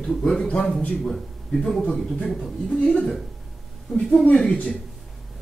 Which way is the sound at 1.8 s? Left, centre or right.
Centre.